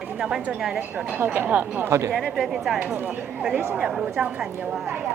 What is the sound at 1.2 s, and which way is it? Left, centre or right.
Speech, right.